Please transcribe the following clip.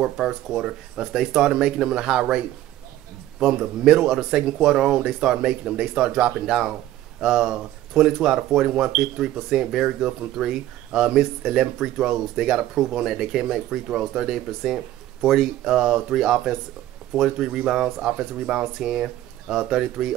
First quarter, but they started making them in a high rate. From the middle of the second quarter on, they started making them. They started dropping down. 22 out of 41, 53%. Very good from three. Missed 11 free throws. They got to prove on that. They can't make free throws. 38%. 43 offense, 43 rebounds, offensive rebounds 10, 33.